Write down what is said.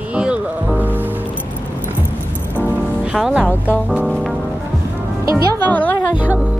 了。好老公，你不要把我的外套用。